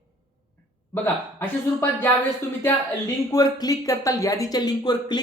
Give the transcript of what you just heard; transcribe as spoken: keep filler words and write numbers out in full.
बघा, अशा स्वरूपात ज्यावेळेस तुम्ही त्या लिंकवर क्लिक करताल, यादीच्या लिंकवर क्लिक.